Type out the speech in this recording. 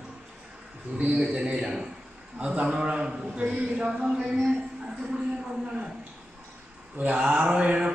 ഷൂട്ടിങ്ങൊക്കെ ചെന്നൈയിലാണ്. അത് തമിഴ്. ഇപ്പൊ ഈ ലോക്ക്ഡൗൺ കഴിഞ്ഞ് അടുത്ത ഷൂട്ടിംഗ് തുടങ്ങുന്നുണ്ടോ? ഒരു 6-ഓ 7-ഓ.